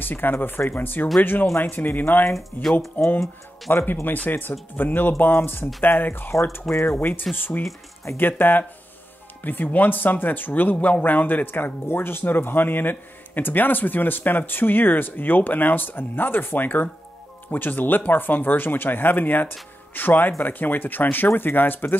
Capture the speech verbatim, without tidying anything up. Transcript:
Kind of a fragrance. The original nineteen eighty-nine Joop Homme. A lot of people may say it's a vanilla bomb, synthetic, hard to wear, way too sweet. I get that. But if you want something that's really well-rounded, it's got a gorgeous note of honey in it. And to be honest with you, in a span of two years, Joop announced another flanker, which is the Le Parfum version, which I haven't yet tried, but I can't wait to try and share with you guys. But this